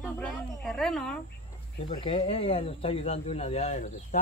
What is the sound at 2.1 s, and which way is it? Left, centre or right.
Speech, left.